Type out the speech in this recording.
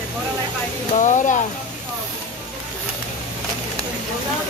Bora levar aí. Bora.